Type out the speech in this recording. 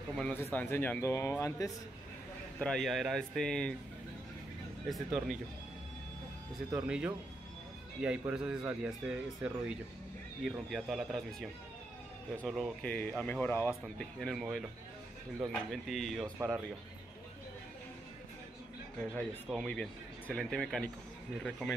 Como él nos estaba enseñando antes, traía era este tornillo, y ahí por eso se salía este rodillo y rompía toda la transmisión. Eso es lo que ha mejorado bastante en el modelo del 2022 para arriba. Entonces ahí es todo muy bien, excelente mecánico, muy recomendado.